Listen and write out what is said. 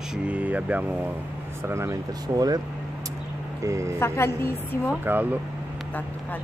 Oggi abbiamo stranamente il sole e fa caldissimo. Fa caldo. Tanto caldo.